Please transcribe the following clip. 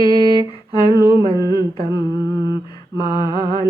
ಹನುಮಂತಂ.